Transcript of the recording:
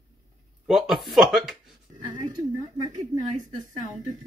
What the fuck? I do not recognize the sound of